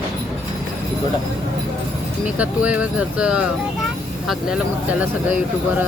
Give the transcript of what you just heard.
मी का तू आहे घरचं हागल्याला मुतल्याला सगळं यूट्यूबवर.